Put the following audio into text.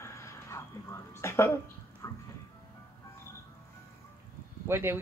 Happy Mother's Day from Kay. What did we?